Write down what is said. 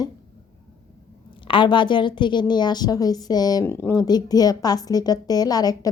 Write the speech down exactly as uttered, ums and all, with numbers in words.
আর বাজার থেকে নিয়ে আসা হয়েছে দিক দিয়ে পাঁচ লিটার তেল আর একটা।